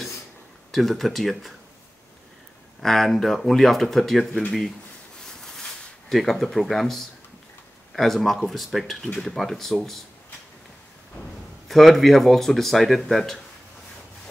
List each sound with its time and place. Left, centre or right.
0.7 s speech: centre
2.8 s speech: centre
5.4 s a sound: centre
7.9 s speech: centre
11.6 s speech: centre